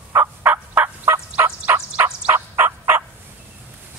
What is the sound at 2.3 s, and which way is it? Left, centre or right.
Fowl, right.